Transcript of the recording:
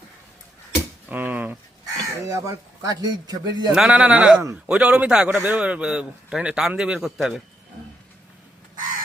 হুম। এই আবার কাটলি বেরিয়ে না না না না না, ওইটা ওরমই থাক, ওটা বেরো, টান দিয়ে বের করতে হবে।